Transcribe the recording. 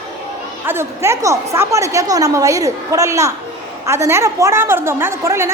அது கேட்கும், சாப்பாடு கேட்கும் நம்ம வயிறு குடல்லாம். அதை நேரம் போடாமல் இருந்தோம்னா அந்த குடல் என்ன?